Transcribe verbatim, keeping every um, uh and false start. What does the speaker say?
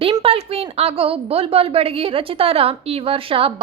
Dimple queen ಹಾಗೂ ಬುಲ್ಬುಲ್ ಬೆಡಗಿ ರಚಿತಾ ರಾಮ್ ಈ ವರ್ಷ.